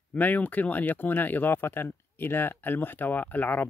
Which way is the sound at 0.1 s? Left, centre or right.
Left.